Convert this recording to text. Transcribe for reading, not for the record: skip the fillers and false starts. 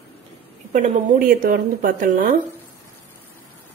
இப்போ நம்ம மூடியை திறந்து பார்த்தலாம்.